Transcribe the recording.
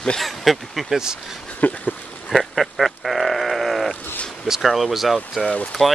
Miss Carla was out with clients.